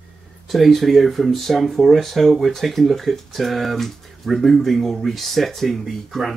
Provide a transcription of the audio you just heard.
Today's video from Sam4S Help, we're taking a look at removing or resetting the Grand